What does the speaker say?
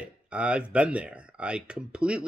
I've been there. I completely